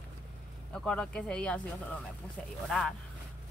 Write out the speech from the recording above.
Me acuerdo que ese día yo solo me puse a llorar.